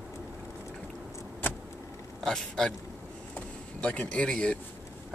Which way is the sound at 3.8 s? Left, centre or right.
Centre.